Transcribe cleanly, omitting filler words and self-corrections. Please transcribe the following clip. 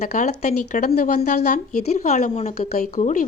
காலத்தை நீ கடந்து வந்தால்தான் எதிர்காலம் உனக்கு கைகூடி.